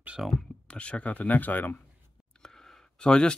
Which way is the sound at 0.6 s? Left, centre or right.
Left.